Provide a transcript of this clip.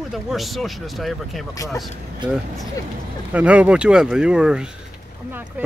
You were the worst socialist I ever came across. Yeah. And how about you, Elva? You were... I'm not.